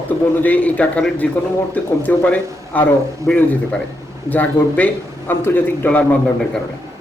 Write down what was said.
বক্তব্য অনুযায়ী এই টাকার রেট যে কোনো মুহূর্তে কমতেও পারে, আরও বেড়েও যেতে পারে, যা ঘটবে আন্তর্জাতিক ডলার মানদণ্ডের কারণে।